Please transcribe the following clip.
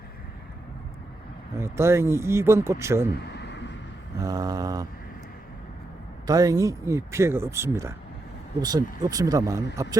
다행히 2번 꽃은 다행히 피해가 없습니다. 없습니다만 앞전.